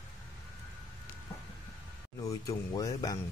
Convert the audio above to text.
Nuôi trùng quế bằng.